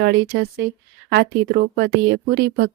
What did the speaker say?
ટળી જશે. આથી દ્રૌપદીએ પૂરી ભક્તિ.